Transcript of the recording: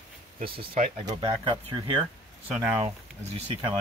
This is tight. I go back up through here. So now, as you see, kind of